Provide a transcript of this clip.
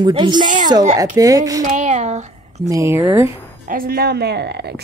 Would be so epic. There's Mayor. Mayor. There's no mayor that looks.